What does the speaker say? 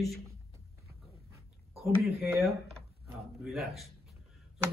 Combing hair, relax. So.